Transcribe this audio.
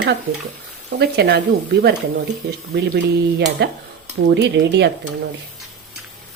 ಹಾಕಬೇಕು. ಆವಾಗ ಚೆನ್ನಾಗಿ ಉಬ್ಬಿ ಬರ್ತದೆ ನೋಡಿ. ಎಷ್ಟು ಬಿಳಿ ಬಿಳಿಯಾದ ಪೂರಿ ರೆಡಿ ಆಗ್ತದೆ ನೋಡಿ.